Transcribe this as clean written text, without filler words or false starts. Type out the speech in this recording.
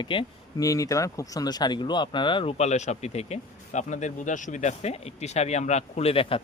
থেকে নিয়ে নিতে পারেন খুব সুন্দর শাড়িগুলো আপনারা রূপালয় শপটি থেকে। তো আপনাদের বোঝার সুবিধার্থে একটি শাড়ি আমরা খুলে দেখাচ্ছি।